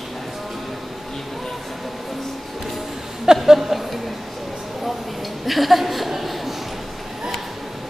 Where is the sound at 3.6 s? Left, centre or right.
Centre.